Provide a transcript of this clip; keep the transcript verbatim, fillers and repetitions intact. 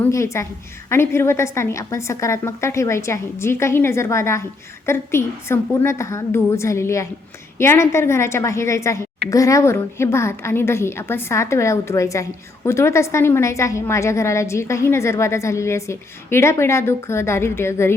घ्यायचं आहे आणि फिरवत असताना आपण सकारात्मकता ठेवायची आहे. जी काही नजरबाधा आहे तर ती संपूर्णतः दूर झालेली आहे. यानंतर घराच्या बाहेर जायचं आहे. घरावरून हे भात आणि दही आपण सात वेळा उतरवायचं आहे. उतरवत असताना म्हणायचं आहे, माझ्या घराला जी काही नजरबाधा झालेली असेल, इडापिडा, दुःख, दारिद्र्य, गरीब.